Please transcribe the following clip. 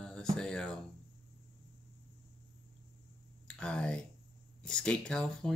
Let's say I escaped California.